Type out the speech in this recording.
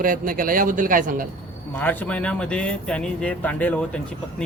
प्रयत्न केला, याबद्दल काय सांगाल? मार्च महिन्यामध्ये त्यांनी जे तांडेल व त्यांची पत्नी.